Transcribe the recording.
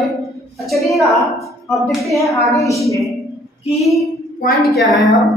चलिएगा अब देखते हैं आगे इसी में कि पॉइंट क्या है। अब।